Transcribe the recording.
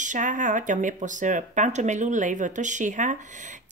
Sab hab os, cov maple syrup paab rua mej lub liver tuab si hab.